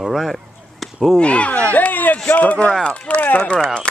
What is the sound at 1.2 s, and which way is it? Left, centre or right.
Speech, left.